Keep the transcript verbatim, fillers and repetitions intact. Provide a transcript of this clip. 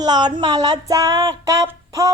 ร้อนมาแล้วจ้ากับพ่อ